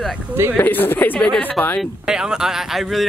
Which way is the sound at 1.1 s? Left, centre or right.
Centre.